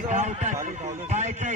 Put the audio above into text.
धावतात पाहायचंय.